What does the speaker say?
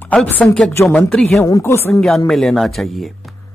अल्पसंख्यक जो मंत्री हैं उनको संज्ञान में लेना चाहिए।